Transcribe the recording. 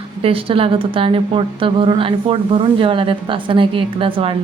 Taste लागत होता आणि पोट तर भरून आणि पोट भरून जेवायला देतात, असं नाही की एकदाच वाढलं.